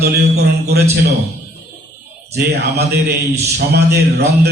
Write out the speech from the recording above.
দলীয়করণ করেছিল যে আমাদের এই সমাজের রন্ধ্রে।